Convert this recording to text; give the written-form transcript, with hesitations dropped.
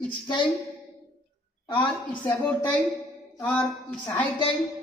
It's time or it's about time or it's high time.